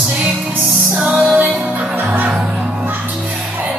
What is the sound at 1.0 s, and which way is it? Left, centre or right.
Music, centre.